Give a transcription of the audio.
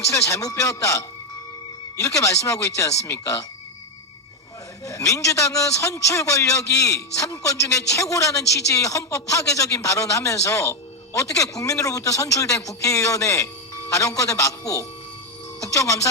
정치를 잘못 배웠다. 이렇게 말씀하고 있지 않습니까? 민주당은 선출 권력이 3권 중에 최고라는 취지의 헌법 파괴적인 발언하면서 어떻게 국민으로부터 선출된 국회의원의 발언권을 막고 국정감사